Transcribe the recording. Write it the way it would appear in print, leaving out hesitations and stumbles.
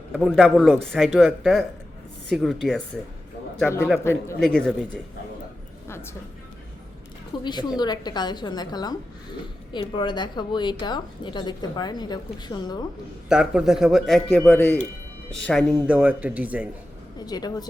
এবং double lock, সাইডেও একটা সিকিউরিটি আছে, চাপ দিলে আপনি লেগে যাবে যে। আচ্ছা, খুবই সুন্দর একটা কালেকশন দেখালাম। এরপরে দেখাবো এটা, এটা দেখতে পারেন, এটা খুব সুন্দর। তারপর দেখাবো একেবারে শাইনিং দেওয়া একটা ডিজাইন। যেটা হচ্ছে।